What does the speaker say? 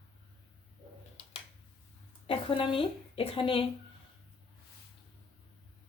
এখন আমি এখানে